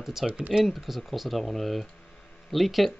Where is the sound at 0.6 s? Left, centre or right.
Centre.